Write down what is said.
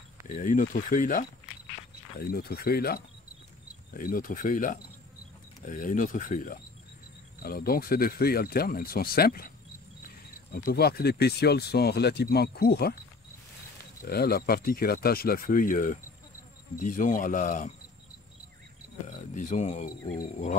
Et il y a une autre feuille là, il y a une autre feuille là, il y a une autre feuille là, et il y a une autre feuille là. Alors donc c'est des feuilles alternes, elles sont simples. On peut voir que les pétioles sont relativement courts. Hein. La partie qui rattache la feuille, disons, au